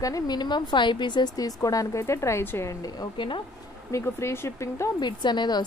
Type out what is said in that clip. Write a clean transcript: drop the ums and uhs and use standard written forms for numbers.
కానీ minimum 5 pieces తీసుకోవడానికైతే try చేయండి, ఓకేనా? మీకు ఫ్రీ షిప్పింగ్తో బిట్స్ అనేది వస్తాయి.